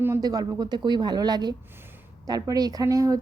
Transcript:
মধ্যে গল্প করতে খুবই ভালো লাগে। তারপরে এখানে।